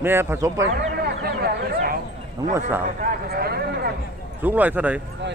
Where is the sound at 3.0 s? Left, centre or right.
Right.